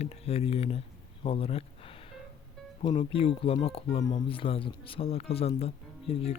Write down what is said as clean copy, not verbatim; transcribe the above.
Her yöne olarak bunu bir uygulama kullanmamız lazım. Salla Kazan'dan bir.